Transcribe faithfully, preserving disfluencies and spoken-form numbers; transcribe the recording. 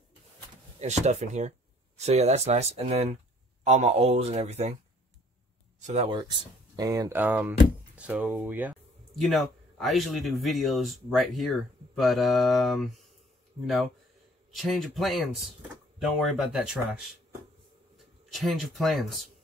And stuff in here. So yeah, that's nice. And then all my oils and everything. So that works. And, um, so yeah. You know, I usually do videos right here, but, um, you know, change of plans. Don't worry about that trash. Change of plans.